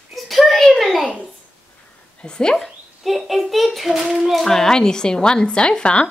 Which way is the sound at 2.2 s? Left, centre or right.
Centre.